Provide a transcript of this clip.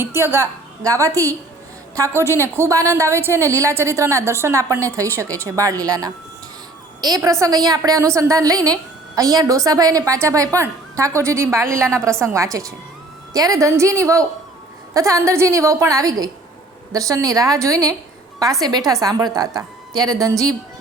નિત્ય ગાવાથી ઠાકોરજીને ખૂબ આનંદ આવે છે અને લીલા ચરિત્રના દર્શન આપણને થઈ શકે છે બાળલીલાના. એ પ્રસંગ અહીંયા આપણે અનુસંધાન લઈને અહીંયા ડોસાભાઈ અને પાંચાભાઈ પણ ઠાકોરજીની બાળલીલાના પ્રસંગ વાંચે છે. ત્યારે ધનજીની વહુ તથા અંદરજીની વહુ પણ આવી ગઈ. દર્શનની રાહ જોઈને પાસે બેઠા સાંભળતા હતા. ત્યારે ધનજી